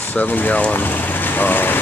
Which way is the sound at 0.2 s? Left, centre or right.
Left.